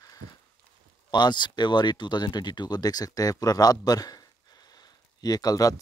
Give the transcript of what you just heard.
5 फरवरी 2022 को देख सकते हैं पूरा रात भर ये कल रात।